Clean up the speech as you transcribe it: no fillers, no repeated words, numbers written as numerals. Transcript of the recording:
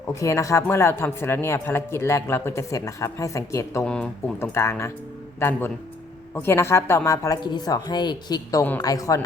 โอเคนะครับ เมื่อเราทำเสร็จแล้วเนี่ยภารกิจแรกเราก็จะเสร็จนะครับ ให้สังเกตตรงปุ่มตรงกลางนะ ด้านบน โอเคนะครับ ต่อมาภารกิจที่ 2 ให้คลิกตรงไอคอน